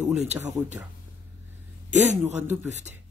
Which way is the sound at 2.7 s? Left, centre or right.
Right.